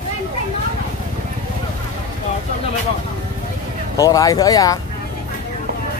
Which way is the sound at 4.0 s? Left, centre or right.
Centre.